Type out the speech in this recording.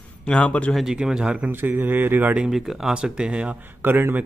यहाँ पर जो है जीके में झारखंड से रिगार्डिंग भी आ सकते हैं या करंट में।